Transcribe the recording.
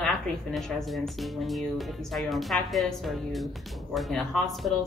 After you finish residency, if you start your own practice or you work in a hospital.